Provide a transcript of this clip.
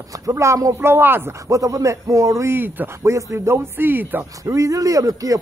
Fi plant more flowers, but if you make more wheat, but you still don't see it. Read the label carefully.